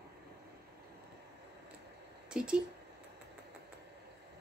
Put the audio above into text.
Titi.